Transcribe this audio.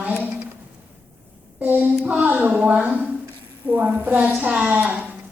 เป็นพ่อหลวง ห่วงประชา